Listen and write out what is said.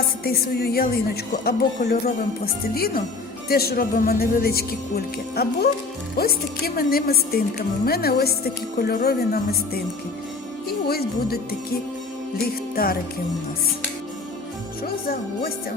Свою ялиночку або кольоровим пластиліном, теж робимо невеличкі кульки, або ось такими намистинками. У мене ось такі кольорові намистинки. І ось будуть такі ліхтарики у нас. Що за гостя?